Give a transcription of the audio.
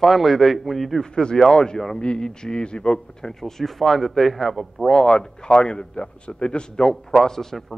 Finally, when you do physiology on them, EEGs, evoked potentials, you find that they have a broad cognitive deficit. They just don't process information.